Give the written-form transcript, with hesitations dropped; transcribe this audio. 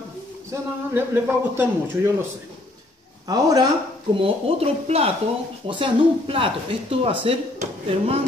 O sea, no, les va a gustar mucho, yo lo sé. Ahora, como otro plato, o sea, no un plato, esto va a ser, hermano.